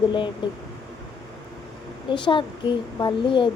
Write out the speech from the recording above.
లేండి. నిశాంత్కి మళ్ళీ.